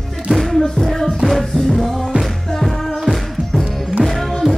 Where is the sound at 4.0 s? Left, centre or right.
Centre.